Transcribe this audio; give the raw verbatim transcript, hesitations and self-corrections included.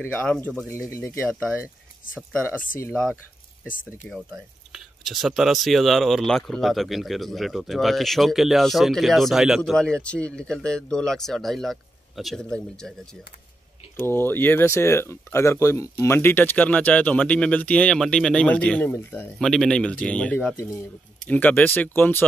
आम जो बकरी ले, लेके आता है सत्तर अस्सी लाख इस तरीके का होता है। अच्छा, सत्तर अस्सी हज़ार और लाख रुपए तक इनके रेट होते हैं। बाकी शौक के लिहाज से इनके दो ढाई लाख वाली अच्छी निकलते हैं, दो लाख से ढाई लाख। अच्छा, इतने तक मिल जाएगा जी। हाँ। तो ये वैसे अगर कोई मंडी टच करना चाहे तो मंडी में मिलती है या मंडी में नहीं मिलती है? नहीं मिलता है, मंडी में नहीं मिलती है, मंडी में आती नहीं है। इनका बेसिक कौन सा?